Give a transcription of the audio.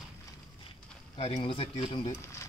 കാര്യങ്ങൾ സെറ്റ് ചെയ്തിട്ടുണ്ട്.